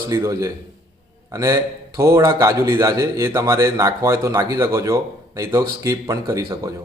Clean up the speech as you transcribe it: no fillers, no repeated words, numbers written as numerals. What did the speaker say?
લીધો છે અને થોડા કાજુ લીધા છે. એ તમારે નાખવા હોય તો નાખી શકો છો, નહીં તો સ્કીપ પણ કરી શકો છો.